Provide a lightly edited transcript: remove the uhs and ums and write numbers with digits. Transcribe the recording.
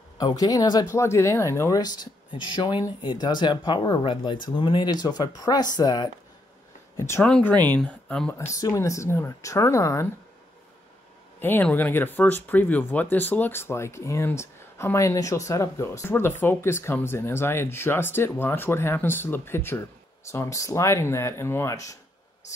Okay, and as I plugged it in, I noticed it's showing it does have power, a red light's illuminated. So if I press that, it turned green. I'm assuming this is going to turn on, and we're going to get a first preview of what this looks like and how my initial setup goes. Here's where the focus comes in. As I adjust it, watch what happens to the picture. So I'm sliding that and watch.